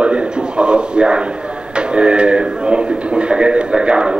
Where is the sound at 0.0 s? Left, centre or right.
Right.